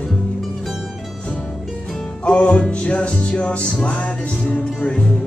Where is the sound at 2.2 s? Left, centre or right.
Left.